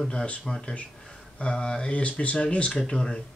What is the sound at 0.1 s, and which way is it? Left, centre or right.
A man's voice, centre.